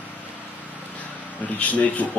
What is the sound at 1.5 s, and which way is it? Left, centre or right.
Speech, left.